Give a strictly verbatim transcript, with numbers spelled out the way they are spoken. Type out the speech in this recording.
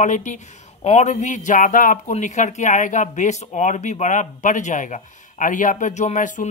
Quality और भी ज़्यादा आपको निखर के आएगा, बेस और भी बड़ा बढ़ जाएगा। और यहाँ पे जो मैं सुन।